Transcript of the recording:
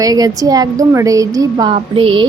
হয়ে গেছে একদম রেডি। বাপরে, এই।